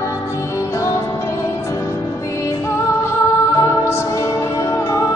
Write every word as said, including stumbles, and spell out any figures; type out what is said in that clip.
Worthy of praise. With our hearts we will.